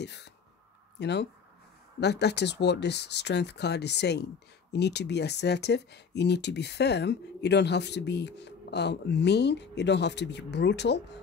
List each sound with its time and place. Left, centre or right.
0.0 s speech: left